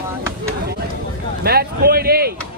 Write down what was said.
Match point 8.